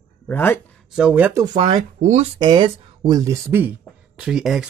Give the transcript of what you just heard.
Right? So we have to find whose age will this be. 3x.